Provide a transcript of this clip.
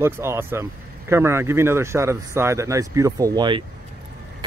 Looks awesome. Come around, give you another shot of the side, that nice, beautiful white.